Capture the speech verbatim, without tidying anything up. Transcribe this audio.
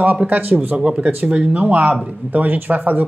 O aplicativo, só que o aplicativo ele não abre. Então a gente vai fazer o